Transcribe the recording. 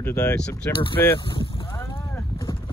Today, September 5th.